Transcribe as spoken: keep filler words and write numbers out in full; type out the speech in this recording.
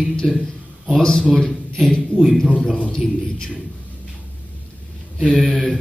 Itt az, hogy egy új programot indítsunk.